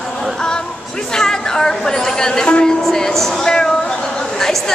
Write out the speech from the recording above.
We've had our political differences, pero I still